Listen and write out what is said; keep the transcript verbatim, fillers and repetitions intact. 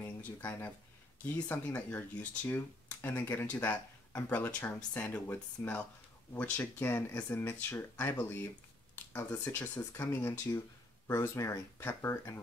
To kind of give you something that you're used to and then get into that umbrella term sandalwood smell, which again is a mixture, I believe, of the citruses coming into rosemary, pepper, and